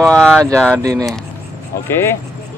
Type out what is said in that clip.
Wah, jadi nih. Oke.